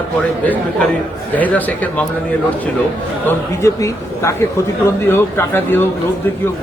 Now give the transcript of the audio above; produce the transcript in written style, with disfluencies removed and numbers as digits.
পরে বেস্ট বেকারির জাহিদা শেখের মামলা নিয়ে লড়ছিল, তখন বিজেপি তাকে ক্ষতিপূরণ দিয়ে হোক, টাকা দিয়ে হোক, লোভ দেখিয়ে হোক।